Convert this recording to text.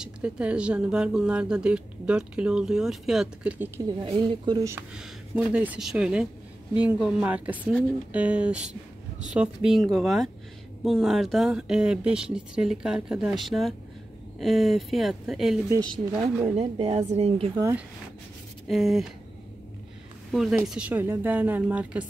Deterjanı var. Bunlar da 4 kilo oluyor. Fiyatı 42 lira 50 kuruş. Burada ise şöyle Bingo markasının Soft Bingo var. Bunlar da 5 litrelik arkadaşlar. Fiyatı 55 lira. Böyle beyaz rengi var. Burada ise şöyle Vernel markası.